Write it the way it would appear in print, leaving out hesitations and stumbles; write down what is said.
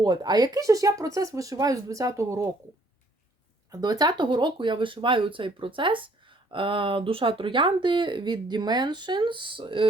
От, а який же ж я процес вишиваю з 20-го року? З 20-го року я вишиваю цей процес "Душа троянди" від Dimensions.